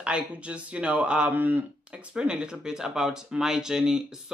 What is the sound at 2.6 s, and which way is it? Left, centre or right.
Speech, centre.